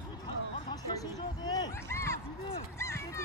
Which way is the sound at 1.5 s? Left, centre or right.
Centre.